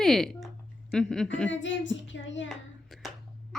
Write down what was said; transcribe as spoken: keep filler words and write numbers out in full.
Mi? Ana canım çekiyor ya.